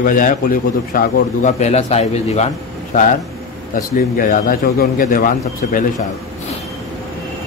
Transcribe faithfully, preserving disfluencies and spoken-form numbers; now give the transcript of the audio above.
बजाय कुली कुतुब शाह को उर्दू का पहला साहिब दीवान शायर तस्लीम किया जाता है, क्योंकि उनके दीवान सबसे पहले शायर।